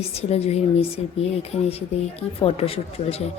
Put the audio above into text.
ছিল জুহির মিসের বিয়ে। এখানে এসে দেখি কি ফটোশ্যুট চলছে।